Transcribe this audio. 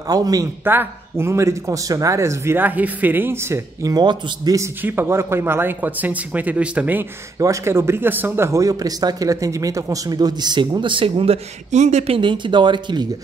Aumentar o número de concessionárias, virar referência em motos desse tipo, agora com a Himalayan 452 também, eu acho que era obrigação da Royal prestar aquele atendimento ao consumidor de segunda a segunda, independente da hora que liga.